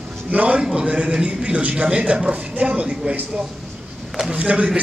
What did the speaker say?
Noi, Podere dei Libri, logicamente approfittiamo di questo, approfittiamo di